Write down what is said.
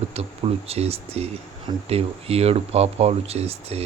తప్పులు చేస్తే, అంటే 7 పాపాలు చేస్తే.